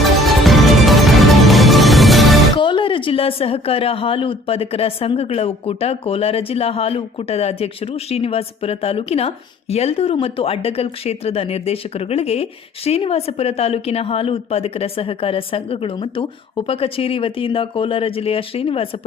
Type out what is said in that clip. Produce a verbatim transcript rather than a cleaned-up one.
ಕೋಲಾರ ಜಿಲ್ಲಾ ಸಹಕಾರ ಹಾಲು ಉತ್ಪಾದಕರ ಸಂಘಗಳ ಒಕ್ಕೂಟ ಕೋಲಾರ ಜಿಲ್ಲಾ ಹಾಲು ಒಕ್ಕೂಟದ ಅಧ್ಯಕ್ಷರು ಶ್ರೀನಿವಾಸಪುರ ತಾಲೂಕಿನ ಯಲ್ದೂರು ಮತ್ತು ಅಡ್ಡಗಲ್ ಕ್ಷೇತ್ರದ ನಿರ್ದೇಶಕರುಗಳಿಗೆ ಶ್ರೀನಿವಾಸಪುರ ತಾಲೂಕಿನ ಹಾಲು ಉತ್ಪಾದಕರ ಸಹಕಾರ ಸಂಘಗಳು ಮತ್ತು ಉಪಕಚೇರಿ ವತಿಯಿಂದ ಕೋಲಾರ ಜಿಲ್ಲೆಯ ಶ್ರೀನಿವಾಸಪುರ.